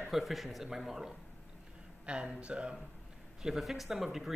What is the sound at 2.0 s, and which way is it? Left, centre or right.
Speech, right.